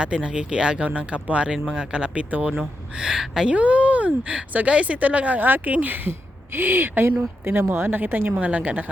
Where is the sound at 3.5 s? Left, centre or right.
Right.